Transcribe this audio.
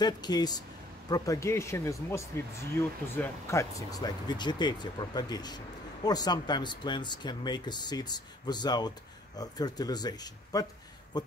That case, propagation is mostly due to the cuttings, like vegetative propagation, or sometimes plants can make seeds without fertilization. But what